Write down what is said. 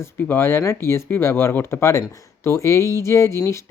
পাওয়া যায় না, টিএসপি ব্যবহার করতে পারেন। তো এই যে জিনিসটা।